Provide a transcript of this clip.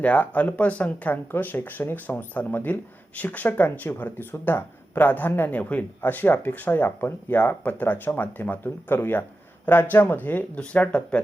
अल्पसंख्याक शैक्षणिक संस्थांमधील शिक्षकांची भरतीसुद्धा प्राधान्याने होईल अशी अपेक्षा आपण या पत्राच्या माध्यमातून करूया. राज्यामध्ये दुसऱ्या टप्प्यात.